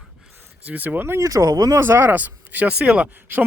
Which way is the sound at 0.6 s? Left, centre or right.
Right.